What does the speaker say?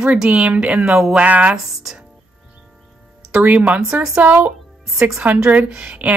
Redeemed in the last 3 months or so, 600.